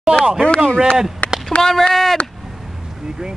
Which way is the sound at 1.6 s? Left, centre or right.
Centre.